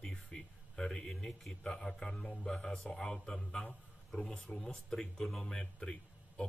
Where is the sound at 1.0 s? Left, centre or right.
Centre.